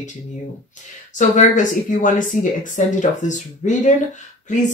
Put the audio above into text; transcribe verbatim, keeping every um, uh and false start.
You. So Virgos, if you want to see the extended of this reading, please.